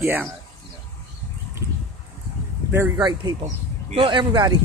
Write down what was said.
Yeah. Very great people. Yeah. Well, everybody.